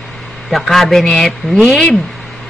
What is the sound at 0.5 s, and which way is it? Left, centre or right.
Speech, centre.